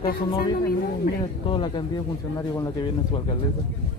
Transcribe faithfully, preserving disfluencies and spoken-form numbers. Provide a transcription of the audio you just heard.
¿Acaso no viene? Mire, mire toda la cantidad de funcionarios con la que viene su alcaldesa.